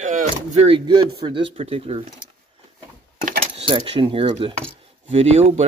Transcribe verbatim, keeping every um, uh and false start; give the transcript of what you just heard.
uh, very good for this particular section here of the video, but